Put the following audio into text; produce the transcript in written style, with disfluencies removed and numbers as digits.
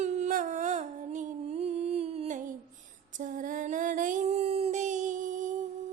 நின்னை சரணடைந்தேன்.